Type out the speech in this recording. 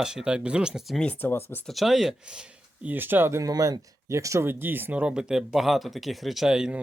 Вашій так якби зручності, місця у вас вистачає. І ще один момент, якщо ви дійсно робите багато таких речей, ну,